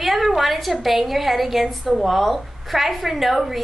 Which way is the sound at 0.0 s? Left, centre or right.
Centre.